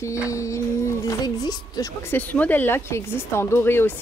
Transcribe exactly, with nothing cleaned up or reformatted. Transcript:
Ils existent, je crois que c'est ce modèle-là qui existe en doré aussi.